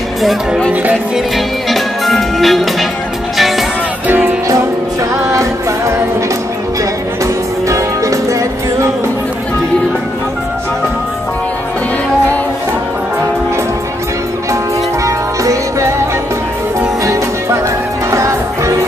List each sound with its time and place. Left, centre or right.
1.7 s music: centre
5.3 s music: right
7.6 s music: right
15.0 s music: right
17.0 s music: right